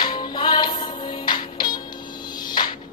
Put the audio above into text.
In my sleep.